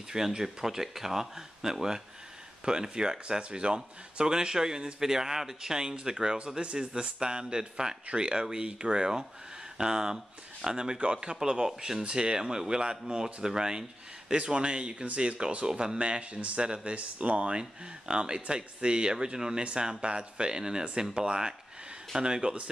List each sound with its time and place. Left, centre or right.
0.4 s speech: centre; by 11.3 s right
11.3 s speech: centre
12.1 s speech: right
14.3 s speech: right
16.0 s speech: right
16.5 s speech: right
17.6 s speech: right